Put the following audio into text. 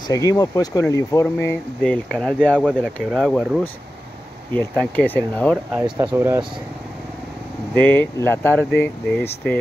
Seguimos pues con el informe del canal de agua de la quebrada Guarruz y el tanque desalenador a estas horas de la tarde de este